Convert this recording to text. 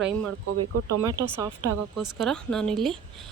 Fry ಮಾಡ್ಕೋಬೇಕು. Tomato soft ಆಗೋಕ್ಕೋಸ್ಕರ ನಾನಿಲ್ಲಿ.